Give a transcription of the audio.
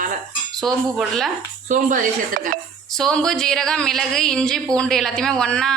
சோம்பு போடல. சோம்பு அதிலே சேர்த்துருக்கேன். சோம்பு, ஜீரகம், மிளகு, இஞ்சி, பூண்டு எல்லாத்தையுமே ஒன்றா.